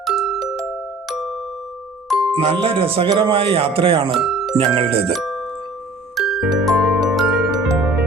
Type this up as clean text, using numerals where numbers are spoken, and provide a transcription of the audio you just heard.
നല്ല രസകരമായ യാത്രയാണ് ഞങ്ങളുടേത്.